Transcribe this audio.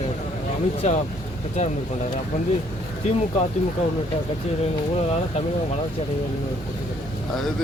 அமித்ஷா பிரச்சாரம் மேற்கொண்டார். அப்போ வந்து திமுக, அதிமுக உள்ளிட்ட கட்சிகளின் ஊழலால் தமிழகம் வளர்ச்சி அடைய வேண்டும் ஒரு குற்றச்சாட்டு. அதாவது.